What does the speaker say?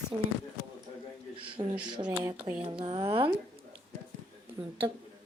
Şunu şuraya koyalım. Bunu da.